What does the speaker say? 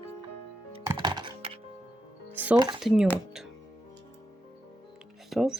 Soft Nude. Soft.